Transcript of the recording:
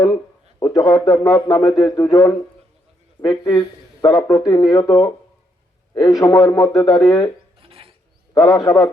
ও জহর দেবনাথ নামে যে দুজন ব্যক্তি, তারা প্রতিনিয়ত এই সময়ের মধ্যে দাঁড়িয়ে তারা সারা।